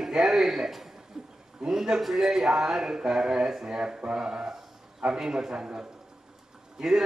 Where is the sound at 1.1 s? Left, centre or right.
Centre.